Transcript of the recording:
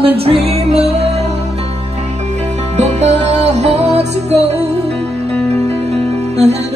A dreamer, but my heart's a gold. I had